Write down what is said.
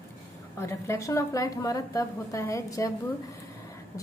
और reflection of light हमारा तब होता है जब